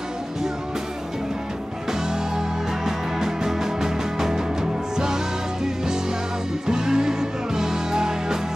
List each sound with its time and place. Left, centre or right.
1.9 s music: centre